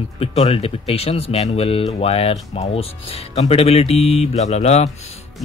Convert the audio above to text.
Pictorial depictions, manual, wire, mouse, compatibility, blah blah blah.